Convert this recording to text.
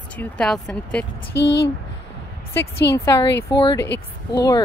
2015, 16, sorry, Ford Explorer.